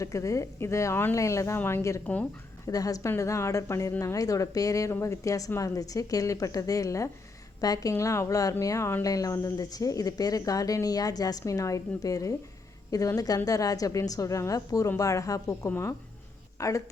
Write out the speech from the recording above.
இருக்குது. இது ஆன்லைனில் தான் வாங்கியிருக்கோம். இது ஹஸ்பண்டு தான் ஆர்டர் பண்ணியிருந்தாங்க. இதோட பேரே ரொம்ப வித்தியாசமாக இருந்துச்சு, கேள்விப்பட்டதே இல்லை. பேக்கிங்லாம் அவ்வளோ அருமையாக ஆன்லைனில் வந்துருந்துச்சு. இது பேர் கார்டனியா ஜாஸ்மினாய்டுன்னு பேர். இது வந்து கந்தராஜ் அப்படின்னு சொல்கிறாங்க. பூ ரொம்ப அழகாக பூக்குமா. அடுத்து.